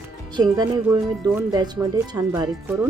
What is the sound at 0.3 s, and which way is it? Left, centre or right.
Speech, centre.